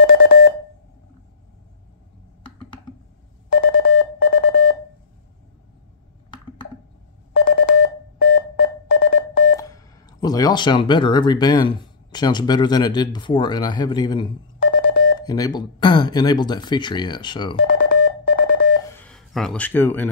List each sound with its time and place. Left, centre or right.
0.0 s a sound: left
3.6 s telephone dialing: left
7.3 s telephone dialing: left
9.6 s speech: centre
14.6 s telephone dialing: left
15.1 s speech: centre
17.6 s telephone dialing: left
18.9 s speech: centre